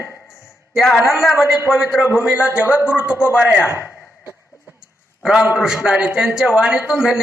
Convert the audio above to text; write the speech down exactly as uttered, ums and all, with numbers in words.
त्या आनंदामध्ये पवित्र भूमीला जगद्गुरु तुकोबाराया रामकृष्ण हरी त्यांच्या वाणीतून धन्य.